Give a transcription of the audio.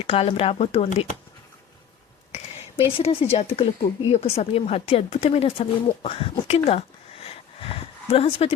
కాలం రాబోతోంది. మేషరాశి జాతకులకు ఈ యొక్క సమయం అతి అద్భుతమైన సమయము. ముఖ్యంగా బృహస్పతి.